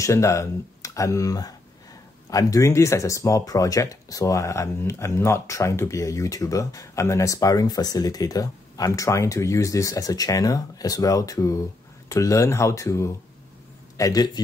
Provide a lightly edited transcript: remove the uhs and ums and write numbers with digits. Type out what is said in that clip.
That I'm doing this as a small project, so I'm not trying to be a YouTuber. I'm an aspiring facilitator. I'm trying to use this as a channel as well to learn how to edit.